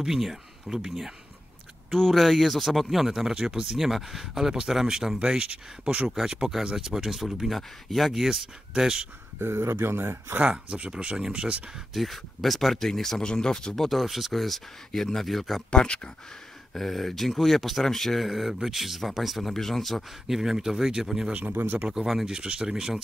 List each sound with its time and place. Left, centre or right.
0.0 s speech: centre
1.9 s speech: centre
5.2 s speech: right
6.2 s speech: centre
8.1 s speech: centre
9.4 s speech: right
10.4 s speech: right
11.9 s speech: centre
13.8 s speech: centre
15.7 s speech: left
16.7 s speech: centre
20.2 s speech: centre
21.4 s speech: right
22.2 s speech: right